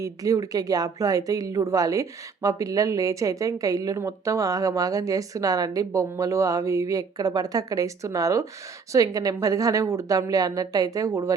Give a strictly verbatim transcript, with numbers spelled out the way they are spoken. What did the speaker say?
ఇడ్లీ ఉడికే గ్యాప్లో అయితే ఇల్లు ఉడవాలి. మా పిల్లలు లేచి అయితే ఇంకా ఇల్లును మొత్తం ఆగమాగం చేస్తున్నారండి. బొమ్మలు అవి ఇవి ఎక్కడ పడితే అక్కడ వేస్తున్నారు. సో ఇంకా నెమ్మదిగానే ఉడదాంలే అన్నట్టు అయితే ఉడవ.